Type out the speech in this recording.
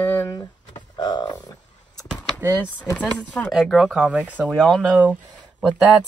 This, it says it's from Egg Girl Comics, so we all know what that's.